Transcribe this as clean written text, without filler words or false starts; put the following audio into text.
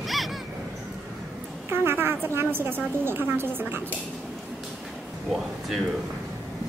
刚拿到这瓶爱慕希的时候，第一眼看上去是什么感觉？哇，这个。